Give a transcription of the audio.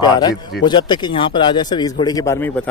आ रहा है। वो जब तक यहाँ पर आ जाए सर, इस घोड़े के बारे में बता।